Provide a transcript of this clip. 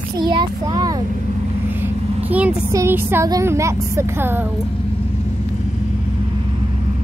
CSM, Kansas City, Southern Mexico.